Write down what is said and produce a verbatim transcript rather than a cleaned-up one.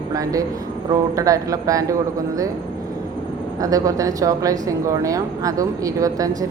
Plant rooted ആയിട്ടുള്ള plant കൊടുക്കുന്നത്. അതേപോലെ തന്നെ ചോക്ലേറ്റ് സിങ്കോണിയം, അതും ഇരുപത്തഞ്ച്.